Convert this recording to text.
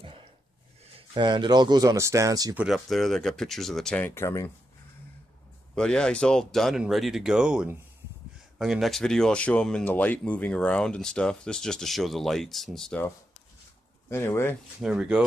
And it all goes on a stand, so you can put it up there. They've got pictures of the tank coming. But yeah, he's all done and ready to go. And in the next video, I'll show him in the light moving around and stuff. This is just to show the lights and stuff. Anyway, there we go.